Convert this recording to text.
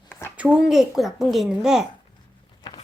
좋은 게 있고 나쁜 게 있는데.